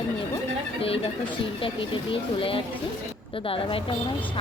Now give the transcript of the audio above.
নেব। তো এই দেখো শিলটা কেটে দিয়ে চলে যাচ্ছে। তো দাদাভাইটা মনে হয়।